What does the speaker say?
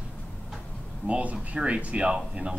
Moles of pure HCl in a